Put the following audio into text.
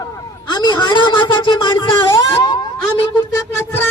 आम्ही हाडामासाची माणसं आहोत. आम्ही कुठचा कचरा.